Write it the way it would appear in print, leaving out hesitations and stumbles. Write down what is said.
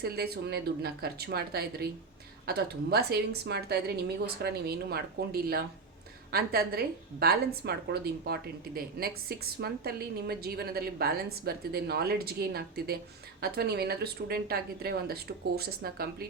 ಇಲ್ಲದೆ ಸುಮ್ಮನೆ ದುಡ್ಡನ್ನ ಖರ್ಚು ಮಾಡ್ತಾಯಿದ್ರಿ ಅಥವಾ ತುಂಬ ಸೇವಿಂಗ್ಸ್ ಮಾಡ್ತಾಯಿದ್ರಿ, ನಿಮಗೋಸ್ಕರ ನೀವೇನು ಮಾಡ್ಕೊಂಡಿಲ್ಲ ಅಂತಂದರೆ ಬ್ಯಾಲೆನ್ಸ್ ಮಾಡ್ಕೊಳ್ಳೋದು ಇಂಪಾರ್ಟೆಂಟ್ ಇದೆ. ನೆಕ್ಸ್ಟ್ 6 ಮಂತಲ್ಲಿ ನಿಮ್ಮ ಜೀವನದಲ್ಲಿ ಬ್ಯಾಲೆನ್ಸ್ ಬರ್ತಿದೆ, ನಾಲೆಡ್ಜ್ ಗೇನ್ ಆಗ್ತಿದೆ. ಅಥವಾ ನೀವೇನಾದರೂ ಸ್ಟೂಡೆಂಟ್ ಆಗಿದ್ದರೆ ಒಂದಷ್ಟು ಕೋರ್ಸಸ್ನ ಕಂಪ್ಲೀಟ್.